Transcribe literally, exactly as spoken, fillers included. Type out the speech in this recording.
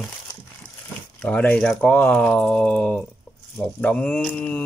Và ở đây ta có một đống.